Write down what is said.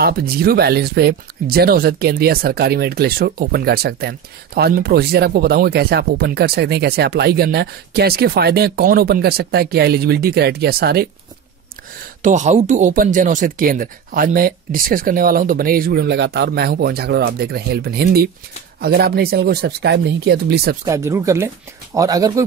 आप zero balance पे जन औषध केंद्र या सरकारी medical store open कर सकते हैं। तो आज मैं प्रोसीजर आपको बताऊंगा कैसे आप ओपन कर सकते हैं, कैसे अप्लाई करना है, क्या इसके फायदे हैं, कौन ओपन कर सकता है, क्या एलिजिबिलिटी क्राइटेरिया सारे। तो how to open Jan Aushadhi Kendra आज मैं डिस्कस करने वाला हूं, तो बने इस वीडियो में लगातार। मैं हूं पवन झाकड़ और आप देख रहे हैं हेल्प इन हिंदी। अगर आपने इस चैनल को सब्सक्राइब नहीं किया तो प्लीज सब्सक्राइब जरूर कर लें, और अगर कोई